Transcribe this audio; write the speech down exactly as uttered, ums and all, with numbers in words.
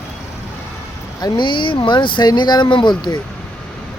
आणि मी मन सैनिकांना पण बोलतोय.